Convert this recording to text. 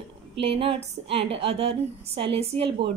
Planets and other celestial bodies.